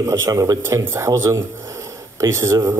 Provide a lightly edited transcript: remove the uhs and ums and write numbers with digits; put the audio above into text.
Much, over 10,000 pieces of